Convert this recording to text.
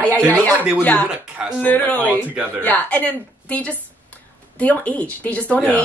They look like they would live in a castle, like, all together. Yeah, and then they don't age. They just don't